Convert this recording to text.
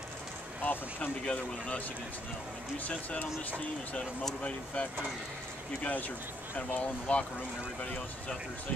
Often come together with an us against them. Do you sense that on this team? Is that a motivating factor that you guys are kind of all in the locker room and everybody else is out there?